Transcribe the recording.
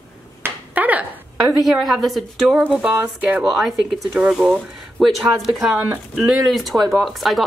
Better. Over here I have this adorable basket, well I think it's adorable, which has become Lulu's toy box. I got